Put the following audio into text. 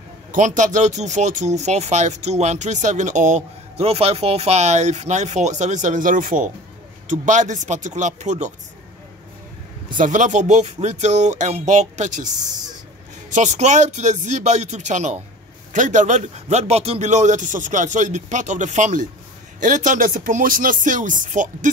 Contact 0242 452137 or 0545 947704 to buy this particular product. It's available for both retail and bulk purchase. Subscribe to the Ziba YouTube channel. Click the red button below there to subscribe so you be part of the family. Anytime there's a promotional sales for this.